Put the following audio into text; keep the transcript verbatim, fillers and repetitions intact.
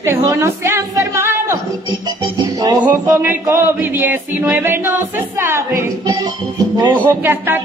O no se ha enfermado. Ojo con el COVID diecinueve, no se sabe. Ojo que hasta